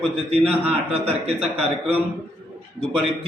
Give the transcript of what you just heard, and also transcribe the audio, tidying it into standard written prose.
पद्धतीनं हा 18 तारखेचा कार्यक्रम दुपारी.